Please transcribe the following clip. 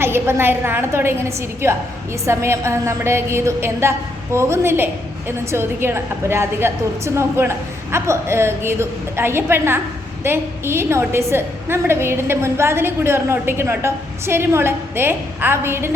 അയ്യപ്പൻ നായർ നാണത്തോടെ ഇങ്ങനെ ചിരിക്കുക. ഈ സമയം നമ്മുടെ ഗീതു എന്താ പോകുന്നില്ലേ എന്ന് ചോദിക്കുകയാണ്. അപ്പോൾ രാധിക തുറച്ചു നോക്കുകയാണ്. അപ്പോൾ ഗീതു, അയ്യപ്പണ്ണ ദേ ഈ നോട്ടീസ് നമ്മുടെ വീടിന്റെ മുൻവാതിലിൽ കൂടി ഒരെണ്ണം ഒട്ടിക്കണം കേട്ടോ. ശരി മോളെ, ദേ ആ വീടിന്റെ